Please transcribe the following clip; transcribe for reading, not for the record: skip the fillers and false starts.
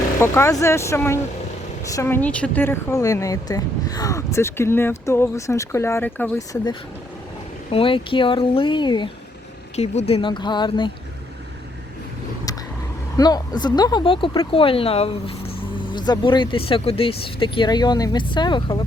Показує, що мені 4 хвилини йти. Це шкільний автобус, он школярика висадив. Ой, які орли! Який будинок гарний. Ну, з одного боку, прикольно забуритися кудись в такі райони місцевих, але